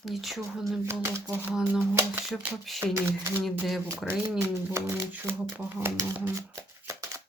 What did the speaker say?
Нічого не було поганого, щоб взагалі ніде в Україні не було нічого поганого.